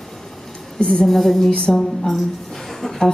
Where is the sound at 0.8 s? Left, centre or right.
Left.